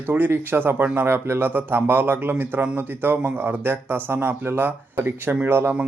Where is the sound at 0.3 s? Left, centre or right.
Right.